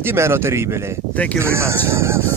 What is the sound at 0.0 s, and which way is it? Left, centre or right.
Speech, right.